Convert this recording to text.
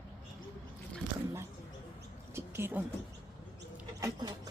잠깐만. 집게로. 아이고.